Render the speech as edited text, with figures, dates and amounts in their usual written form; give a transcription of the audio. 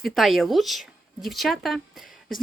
Вітає Луч, дівчата.